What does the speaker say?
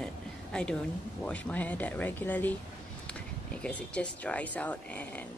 I don't wash my hair that regularly because it just dries out and